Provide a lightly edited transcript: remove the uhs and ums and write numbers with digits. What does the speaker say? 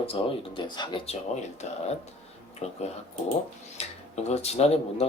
이런 데 사겠죠. 일단 그런 거 같고, 그래서 지난해 못